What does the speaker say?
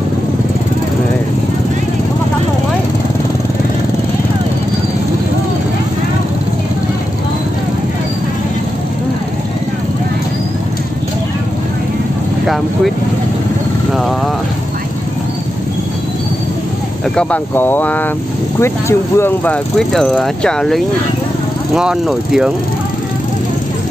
Đấy. Cam quýt đó. Ở Cao Bằng có quýt Trưng Vương và quýt ở Trà Lĩnh ngon nổi tiếng.